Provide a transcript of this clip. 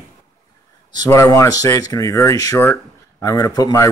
This is what I want to say. It's going to be very short. I'm going to put my